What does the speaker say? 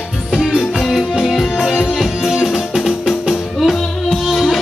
Sudah tiada lagi. Walau.